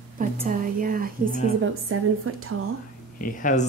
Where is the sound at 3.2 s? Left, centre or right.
Centre.